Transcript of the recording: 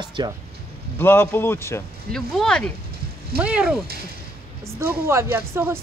Благополуччя. Любові! Миру! Здоров'я, всього.